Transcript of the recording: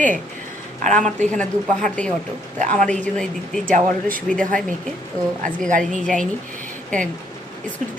আর আমার তো এখানে দু পাহাড়টাই অটো, তো আমার এই জন্য এই দিক দিয়ে যাওয়ার হলে সুবিধা হয় মেয়েকে। তো আজকে গাড়ি নিয়ে যাইনি, স্কুটিতে।